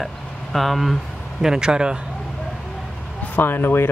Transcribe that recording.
I'm gonna try to find a way to